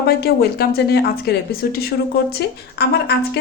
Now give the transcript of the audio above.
সবাইকে welcome জানিয়ে আজকের এপিসোডটি শুরু করছি। আমার আজকের